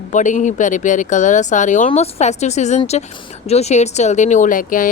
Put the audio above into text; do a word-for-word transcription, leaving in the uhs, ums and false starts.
بڑے ہی پیارے پیارے کلر آ سارے۔ Almost festive season چ جو شیڈز چلدے نیں، اوہ لے کے آئے۔